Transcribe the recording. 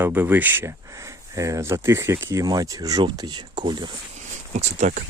Би вище за тих, які мають жовтий колір. Оце так.